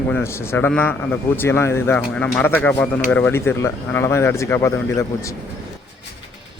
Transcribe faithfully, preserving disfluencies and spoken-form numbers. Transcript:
கொஞ்சம் சடனாக அந்த பூச்சியெல்லாம் இது இதாகும். ஏன்னா மரத்தை காப்பாற்றணும், வேறு வழி தெரில. அதனால தான் இதை அடித்து காப்பாற்ற வேண்டியதாக போச்சு.